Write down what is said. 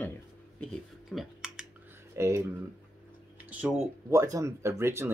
Behave, come here. So what I'd done originally.